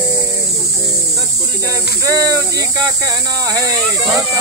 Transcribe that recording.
सतगुरु जय गुरुदेव जी का कहना है।